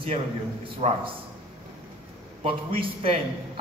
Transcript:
Sierra Leone is rice. But we spend